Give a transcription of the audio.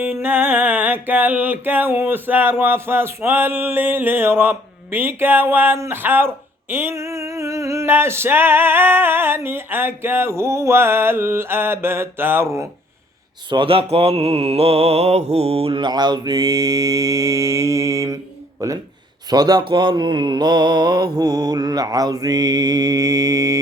আ'তাইনাকাল কাউসার ফাসাল্লি লিরাব্বিকা ওয়ানহার ইন্না শানিআকা হুয়াল আবতার। সাদাকাল্লাহুল আযীম। বলেন সাদাকাল্লাহুল আযীম।